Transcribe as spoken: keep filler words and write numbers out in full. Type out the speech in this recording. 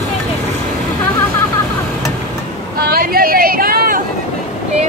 आ गया बेटा।